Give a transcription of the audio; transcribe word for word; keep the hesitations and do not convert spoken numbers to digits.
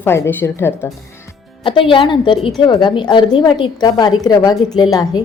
फायदेशीर ठरतात. आता यानंतर इथे बघा, मी अर्धी वाटी इतका बारीक रवा घेतलेला आहे.